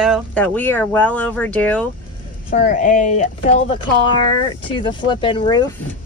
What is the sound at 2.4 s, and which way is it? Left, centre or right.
Speech, left.